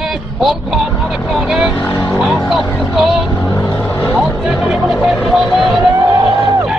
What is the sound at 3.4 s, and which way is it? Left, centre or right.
Vehicle, left.